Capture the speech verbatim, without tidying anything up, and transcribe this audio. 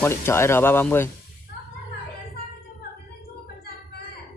Con điện trở R ba ba mươi.